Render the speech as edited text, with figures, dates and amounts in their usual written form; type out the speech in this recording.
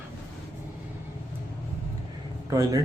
Toilet.